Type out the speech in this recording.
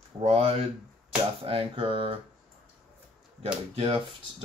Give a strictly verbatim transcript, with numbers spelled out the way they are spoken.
Ride, Death Anchor, get a gift.